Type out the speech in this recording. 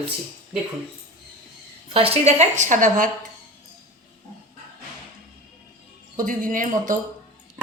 দেখুন, ফার্স্টেই দেখাই সাদা ভাত, প্রতিদিনের মতো।